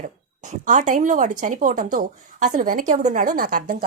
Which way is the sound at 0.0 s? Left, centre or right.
Right.